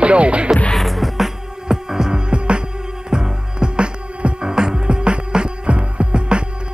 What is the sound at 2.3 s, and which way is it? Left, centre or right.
Music, right.